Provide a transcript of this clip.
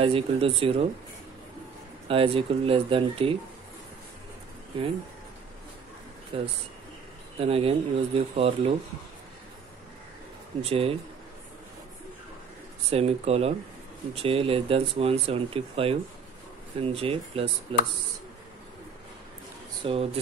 Is equal to 0, I is equal to less than t and plus. Then again use the for loop, j semicolon j less than 175 and j plus plus. So this.